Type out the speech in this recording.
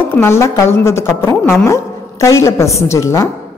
நல்லா கலந்ததுக்கப்புறம் நம்ம கையில் பிசைஞ்சிடலாம்.